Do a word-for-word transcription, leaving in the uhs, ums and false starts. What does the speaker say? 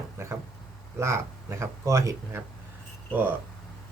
นะครับ ลาบนะครับ ก็เห็ดนะครับ ก็